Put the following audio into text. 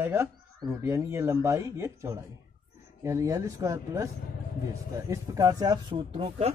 आएगा रूट, यानी ये लंबाई ये चौड़ाई, यानी L square plus B square. इस प्रकार से आप सूत्रों का।